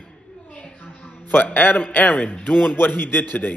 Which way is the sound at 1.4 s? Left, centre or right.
Left.